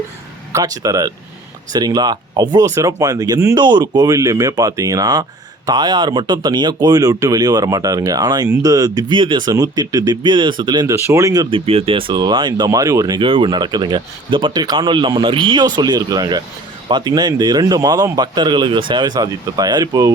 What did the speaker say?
காட்சி தராரு. சரிங்களா? அவ்வளோ சிறப்பு வாய்ந்த எந்த ஒரு கோவில்லையுமே பார்த்தீங்கன்னா தாயார் மட்டும் தனியாக கோவிலை விட்டு வெளியே வர மாட்டாருங்க. ஆனால் இந்த திவ்ய தேசம் 108 திவ்ய தேசத்துல இந்த சோளிங்கர் திவ்ய தேசத்தில் தான் இந்த மாதிரி ஒரு நிகழ்வு நடக்குதுங்க. இதை பற்றி காணொலி நம்ம நிறைய சொல்லியிருக்கிறாங்க. பார்த்தீங்கன்னா இந்த 2 மாதம் பக்தர்களுக்கு சேவை சாதித்த தாயார் இப்போ